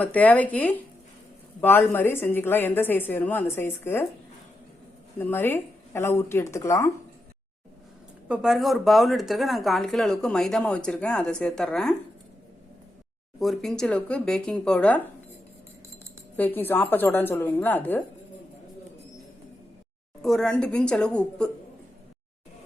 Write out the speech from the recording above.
தேவைக்கு பால் மாதிரி செஞ்சுக்கலாம். எந்த சைஸ் வேணுமோ அந்த சைஸ்க்கு இந்த மாதிரி எல்லாம் உருட்டி எடுத்துக்கலாம். இப்போ பாருங்கள், ஒரு பவுல் எடுத்துருக்கேன். நான் 1/4 கிலோ அளவுக்கு மைதா மாவு வச்சுருக்கேன், அதை சேர்த்துட்றேன். ஒரு பிஞ்ச் அளவுக்கு baking powder, packing ஆப்ப சோடான்னு சொல்லுவீங்களா அது, ஒரு 2 பிஞ்ச் அளவுக்கு உப்பு.